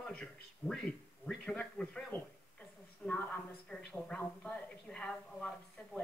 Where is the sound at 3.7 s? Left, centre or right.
Centre.